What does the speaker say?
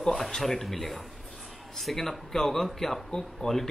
अच्छा रेट मिलेगा। सेकंड आपको क्या होगा कि आपको क्वालिटी।